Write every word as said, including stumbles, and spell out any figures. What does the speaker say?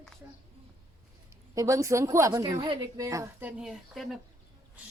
ไปเบิ่งสวนครัวเพิ่น Den skal jo heller ikke være, den her. Den er.